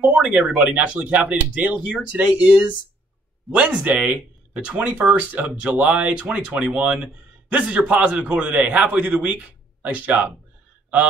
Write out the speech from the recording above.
Morning, everybody. Naturally Caffeinated Dale here. Today is Wednesday, the 21st of July, 2021. This is your positive quote of the day. Halfway through the week. Nice job.